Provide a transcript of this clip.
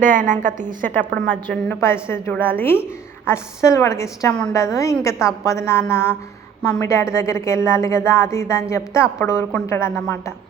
అయినాక తీసేటప్పుడు మా జున్ను పరిస్థితి చూడాలి, అస్సలు వాడికి ఇష్టం ఉండదు. ఇంకా తప్పదు నాన్న, మమ్మీ డాడీ దగ్గరికి వెళ్ళాలి కదా అది ఇది అని చెప్తే అప్పుడు ఊరుకుంటాడు అన్నమాట.